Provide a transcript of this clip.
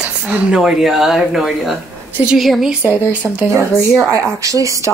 I have no idea. I have no idea. Did you hear me say there's something over here? I actually stopped.